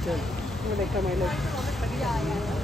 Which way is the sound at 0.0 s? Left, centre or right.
Centre.